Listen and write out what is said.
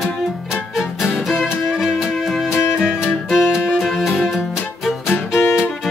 (no speech)